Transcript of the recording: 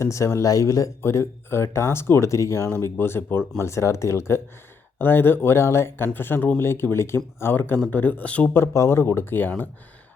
7 ലൈവിൽ ഒരു ടാസ്ക് കൊടുത്തിരിക്കുകയാണ് ബിഗ് ബോസ് ഇപ്പോൾ മത്സരാർത്ഥികൾക്ക്. അതായത് ഒരാളെ കൺഫെഷൻ റൂമിലേക്ക് വിളിക്കും, അവർക്ക് എന്നിട്ടൊരു സൂപ്പർ പവർ കൊടുക്കുകയാണ്.